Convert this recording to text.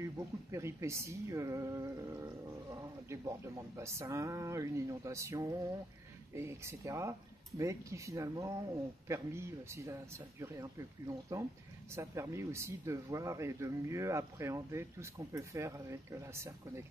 Eu beaucoup de péripéties, un débordement de bassin, une inondation, etc. Mais qui finalement ont permis, si ça a duré un peu plus longtemps, ça a permis aussi de voir et de mieux appréhender tout ce qu'on peut faire avec la serre connectée.